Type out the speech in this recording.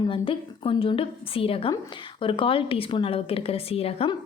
வந்து கொஞ்சோண்டு சீரகம், ஒரு 1/4 டீஸ்பூன் அளவுக்கு இருக்கிற சீரகம்.